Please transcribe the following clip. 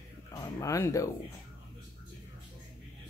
Armando.